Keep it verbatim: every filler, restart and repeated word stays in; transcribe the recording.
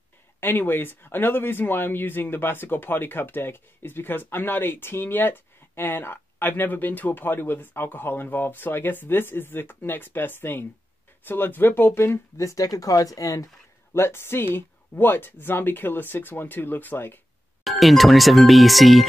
Anyways, another reason why I'm using the Bicycle Party Cup deck is because I'm not eighteen yet, and I've never been to a party where there's alcohol involved, so I guess this is the next best thing. So let's rip open this deck of cards and let's see what Zombie Killer six one two looks like. In twenty-seven B C,